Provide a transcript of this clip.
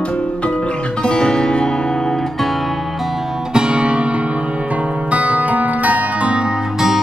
(no speech)